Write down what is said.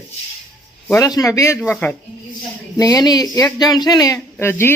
વર્ષમાં બે જ વખત. ને એની એક્ઝામ છે ને જી.